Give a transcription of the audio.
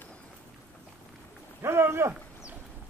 Gel oğlum gel.